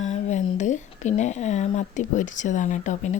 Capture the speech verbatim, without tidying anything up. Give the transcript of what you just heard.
വെന്ത്. പിന്നെ മത്തി പൊരിച്ചതാണ് കേട്ടോ. പിന്നെ.